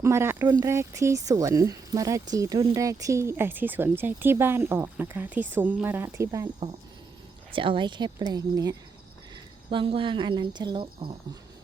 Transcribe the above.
มะระรุ่นแรกที่สวนมะระจีนรุ่นแรกที่สวนไม่ใช่ที่บ้านออกนะคะ ที่ซุ้มมะระที่บ้านออก จะเอาไว้แค่แปลงเนี้ย ว่างๆอันนั้นจะโละออก